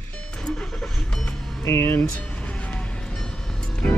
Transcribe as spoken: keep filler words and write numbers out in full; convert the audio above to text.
And